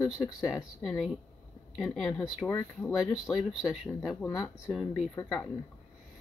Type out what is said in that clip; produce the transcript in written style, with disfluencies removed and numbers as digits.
Success in an historic legislative session that will not soon be forgotten.